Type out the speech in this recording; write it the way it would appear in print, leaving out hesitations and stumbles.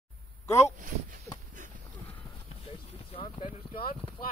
Go. Okay, speed's gone, fender's gone.